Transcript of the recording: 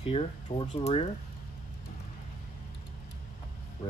Here towards the rear.